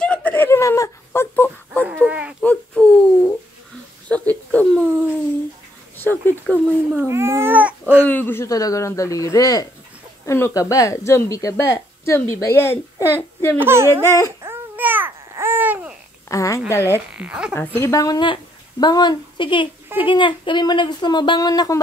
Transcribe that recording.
Daliri, mama. Wag po, wag po, wag po. Sakit kamay. Sakit kamay, mama. Ay, gusto talaga ng daliri. Ano ka ba? Zombie ka ba? Zombie ba yan? Ha? Zombie ba yan? Ha? Ah, galit? Ah, sige, bangon nga. Bangon. Sige, sige na. Gawin mo na gusto mo. Bangon na kung